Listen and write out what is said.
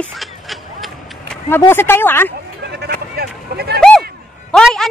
Mabusit kayo ah. Woo! Hoy,